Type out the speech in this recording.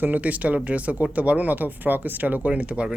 সুন্নতি স্টাইলের ড্রেসও করতে পারবেন অথবা ফ্রক স্টাইলও করে নিতে পারবেন।